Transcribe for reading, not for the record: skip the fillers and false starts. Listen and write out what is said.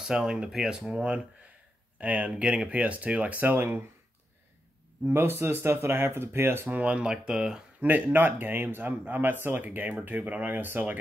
Selling the PS1 and getting a PS2, like selling most of the stuff that I have for the PS1, like the, not games. I might sell like a game or two, but I'm not going to sell like